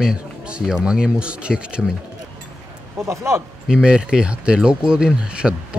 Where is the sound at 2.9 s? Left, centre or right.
Right.